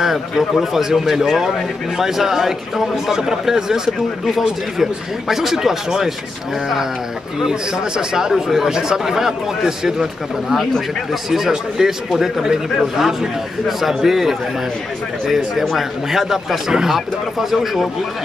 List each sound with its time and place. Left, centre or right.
0.0 s a man's voice: centre
5.3 s a man's voice: centre
8.1 s a man's voice: centre
11.2 s a man's voice: centre